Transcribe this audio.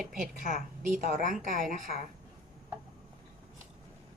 เผ็ดๆค่ะ ดีต่อร่างกายนะคะ